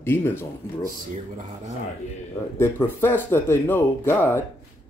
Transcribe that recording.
Demons on them, bro. Seared with a hot iron. Yeah. They profess that they know God.